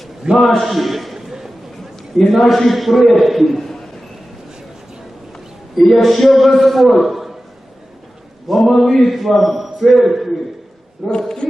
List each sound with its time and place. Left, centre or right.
0.3 s a man's voice: right
0.6 s a man's voice: centre
5.7 s a man's voice: centre
7.0 s a sound: centre
8.4 s a man's voice: centre
11.1 s speech: left